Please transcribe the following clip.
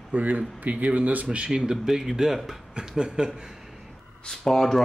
We're going to be giving this machine the big dip. Spa dry.